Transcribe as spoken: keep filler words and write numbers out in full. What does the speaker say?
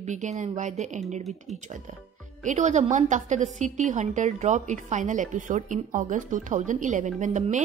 Began and why they ended with each other. It was a month after the City Hunter dropped its final episode in August two thousand eleven when the main